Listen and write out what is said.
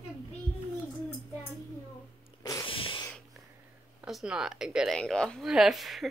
Beanie Boo down here. That's not a good angle. Whatever.